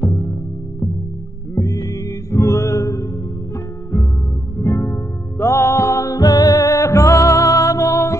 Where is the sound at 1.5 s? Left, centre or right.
Left.